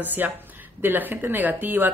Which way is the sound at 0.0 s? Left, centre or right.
Right.